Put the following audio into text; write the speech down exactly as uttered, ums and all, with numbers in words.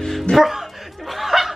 Bro.